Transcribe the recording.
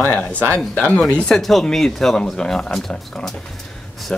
My eyes. I'm the one. He said, told me to tell them what's going on. I'm telling you what's going on. So.